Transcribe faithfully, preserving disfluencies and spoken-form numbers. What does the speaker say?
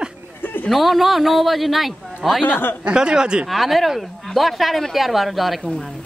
No no नौ बजी नै होइन। कति बजी? हामीहरू दस साढेमा तयार भएर झरेको हामी।